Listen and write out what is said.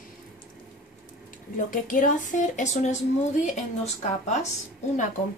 Lo que quiero hacer es un smoothie en dos capas, una con